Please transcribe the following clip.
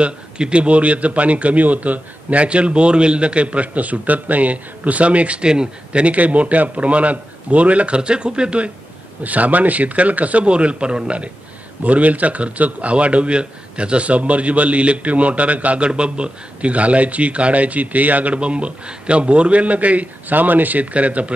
किती बोर याचं पाणी कमी होतं. नॅचरल बोरवेलनं काही प्रश्न सुटत नाही आहे. To some extent त्यांनी काही मोठ्या प्रमाणात बोरवेलला खर्चही खूप येतो आहे. सामान्य शेतकऱ्याला कसं बोरवेल परवडणार आहे? बोरवेलचा खर्च अवाढव्य, त्याचा submersible electric motor आगडबंब, ती घालायची काढायची तेही आगडबंब. तेव्हा बोरवेलनं काही सामान्य शेतकऱ्याचा प्रश्न.